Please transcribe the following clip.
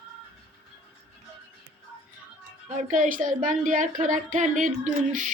Arkadaşlar, ben diğer karakterleri dönüş.